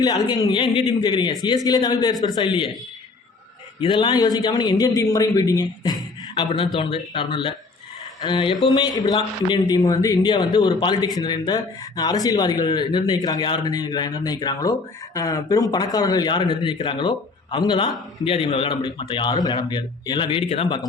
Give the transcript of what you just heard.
அதுக்கு ஏன் Indian team கேட்குறீங்க? சிஎஸ்கேலே தமிழ் பிளேயர்ஸ் பெருசாக இல்லையே. இதெல்லாம் யோசிக்காமல் நீங்கள் இந்தியன் டீம் வரையும் போயிட்டீங்க அப்படின்னு தான் தோணுது. காரணம் இல்லை. எப்போவுமே இப்படி தான் இந்தியன் டீம் வந்து இந்தியா வந்து ஒரு பாலிடிக்ஸ் நிறைந்த அரசியல்வாதிகள் நிர்ணயிக்கிறாங்க. யார் நிர்ணயிக்கிறாங்களோ, பெரும் பணக்காரர்கள் யார் நிர்ணயிக்கிறாங்களோ அவங்க தான் இந்தியா டீமில் விளையாட முடியும். மற்ற யாரும் விளையாட முடியாது. எல்லாம் வேடிக்கை தான் பார்க்க.